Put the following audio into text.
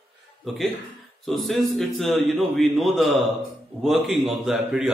Okay, so since it's you know, we know the working of the